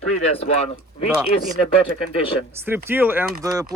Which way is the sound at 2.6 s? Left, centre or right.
Centre.